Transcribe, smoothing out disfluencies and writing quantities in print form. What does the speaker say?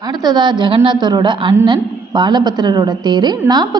அடுத்ததாக ஜெகநாதரோட அண்ணன் பாலபத்திரரோட தேர்.